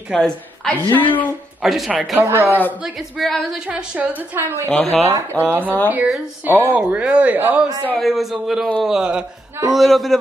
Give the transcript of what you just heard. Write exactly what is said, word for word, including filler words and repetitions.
Because I you tried, are just trying to cover like, up. Was, like, it's weird. I was like trying to show the time when you uh-huh, back, it like uh-huh. disappears. You Oh, know? really? Oh, so it was a little, uh, no, little bit of.